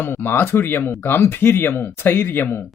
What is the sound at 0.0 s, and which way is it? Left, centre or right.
Speech, left.